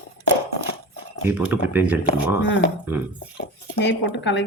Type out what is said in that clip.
நெய் போட்டு இப்படி பேஞ்சு எடுக்கணுமா? ம். ம். நெய் போட்டு கலக்கி.